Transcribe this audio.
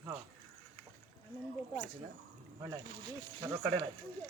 হ্যাঁ। হয় নাই, সাঁতার কাটে নাই।